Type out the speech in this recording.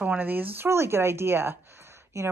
For one of these. It's a really good idea,